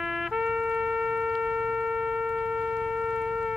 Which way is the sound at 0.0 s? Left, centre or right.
Centre.